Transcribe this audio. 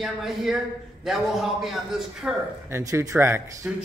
Right here, that will help me on this curve. And two tracks. Two.